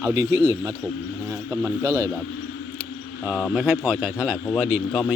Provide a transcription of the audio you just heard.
เอาดินที่อื่นมาถมนะฮะก็มันก็เลยแบบ ไม่ค่อยพอใจเท่าไหร่เพราะว่าดินก็ไม่